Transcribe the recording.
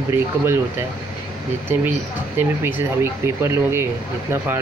Breakable होता है। जितने भी पीसेस, अभी एक पेपर लोगे, जितना फाड़।